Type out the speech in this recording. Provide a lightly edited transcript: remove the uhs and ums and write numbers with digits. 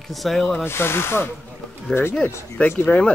Can sail and I try to be fun. Very good. Thank you very much.